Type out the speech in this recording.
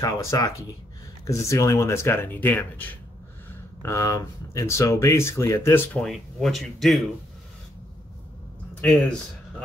Kawasaki, because it's the only one that's got any damage. And so basically at this point, what you do is